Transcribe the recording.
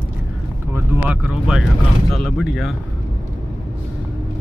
तो दुआ करो भाई का काम चला बढ़िया।